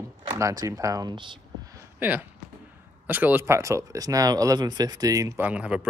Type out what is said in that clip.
£19. Yeah, let's get all this packed up. It's now 11:15, but I'm going to have a break.